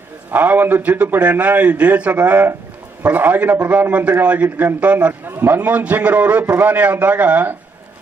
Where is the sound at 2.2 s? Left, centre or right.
Right.